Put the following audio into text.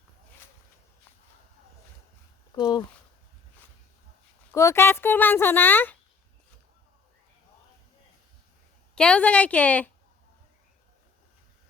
কো কো কাজ করবানছ না কেউ জায়গায় কে?